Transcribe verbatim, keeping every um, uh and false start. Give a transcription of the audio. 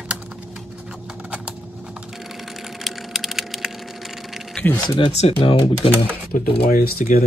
Okay, so that's it. Now we're gonna put the wires together.